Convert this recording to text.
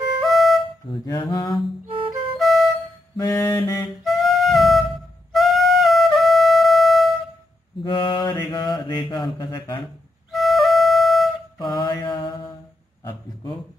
तो जहां मैंने गा रे गा, रे का हल्का सा कण पाया। अब इसको।